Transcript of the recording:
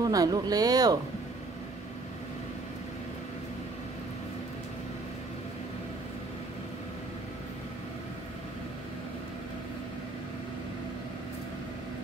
หน่อยลูกเร็ว